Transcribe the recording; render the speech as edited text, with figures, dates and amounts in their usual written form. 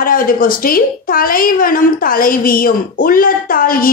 ஆறாவது கொஸ்டின், தலைவனும் தலைவியும் உள்ளத்தால்.